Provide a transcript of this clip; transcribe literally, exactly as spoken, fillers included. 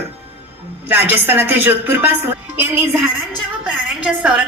राजस्थानातील जोधपूर पासून यांनी झाडांच्या व प्राण्यांच्या संरक्षण.